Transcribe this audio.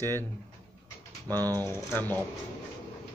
Trên màu A1.